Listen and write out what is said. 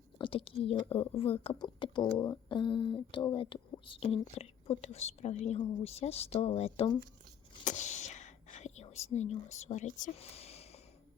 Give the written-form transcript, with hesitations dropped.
Отакий в капут, типу, туалет гусь. І він перепутав справжнього гуся з туалетом. І гусь на нього свариться.